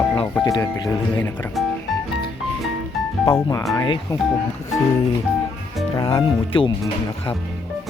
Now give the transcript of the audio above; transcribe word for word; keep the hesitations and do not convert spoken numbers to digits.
เราก็จะเดินไปเรื่อยๆนะครับ เป้าหมายของผมก็คือ ร้านหมูจุ่มนะครับ